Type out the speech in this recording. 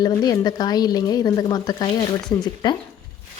இதில் வந்து எந்த காயும் இல்லைங்க, இருந்த மொத்த காயும் அறுவடை செஞ்சுக்கிட்டேன்.